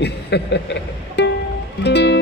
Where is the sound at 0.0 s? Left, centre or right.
Left.